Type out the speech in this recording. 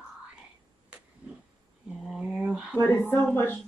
You know. But it's so much.